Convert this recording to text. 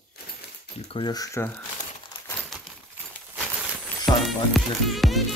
Tylko jeszcze szarpać jakiś tam.